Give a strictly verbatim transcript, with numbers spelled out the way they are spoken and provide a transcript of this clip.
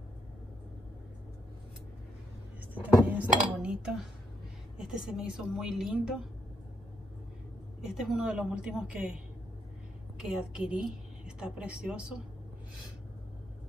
Este también está bonito. Este se me hizo muy lindo. Este es uno de los últimos que, que adquirí. Está precioso.